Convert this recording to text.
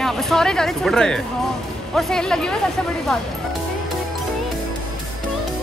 यहाँ पे सारे जा रहे। हाँ, और सेल लगी हुई है, सबसे बड़ी बात है।